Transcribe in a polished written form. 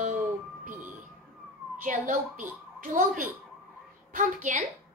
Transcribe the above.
Jalopy. Jalopy. Pumpkin.